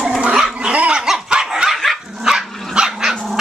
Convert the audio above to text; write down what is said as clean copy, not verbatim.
(no speech)